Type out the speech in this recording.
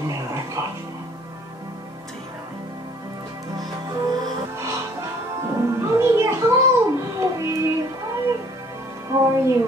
Mommy, you're home. How are you?